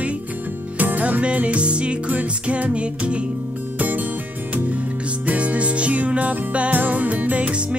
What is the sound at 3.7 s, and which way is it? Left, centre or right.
Music, right.